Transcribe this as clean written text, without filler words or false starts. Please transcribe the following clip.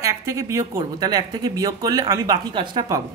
1 থেকে বিয়োগ করবো, তাহলে 1 থেকে বিয়োগ করলে আমি বাকি কাজটা পাবো।